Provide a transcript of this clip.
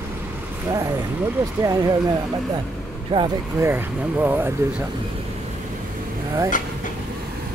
All right, we'll just stand here a minute, let the traffic clear, and then we'll do something. All right.